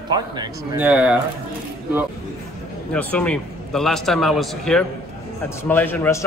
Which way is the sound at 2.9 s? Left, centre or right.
Centre.